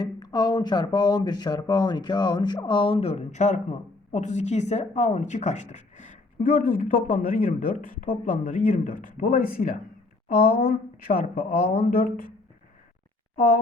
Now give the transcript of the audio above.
A10 çarpı A11 çarpı A12 A13 A14'ün çarpımı 32 ise A12 kaçtır? Gördüğünüz gibi toplamları 24. Toplamları 24. Dolayısıyla A10 çarpı A14.